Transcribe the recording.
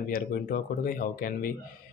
We are going to talk about how can we